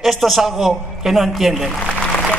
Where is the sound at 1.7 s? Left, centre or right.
Centre.